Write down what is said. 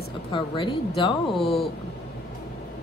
Pretty dope.